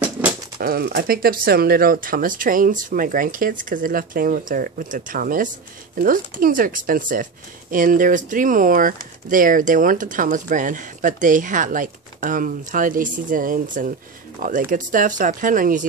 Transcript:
I picked up some little Thomas trains for my grandkids because they love playing with their Thomas. And those things are expensive. And there was three more there. They weren't the Thomas brand, but they had like holiday seasons and all that good stuff. So I plan on using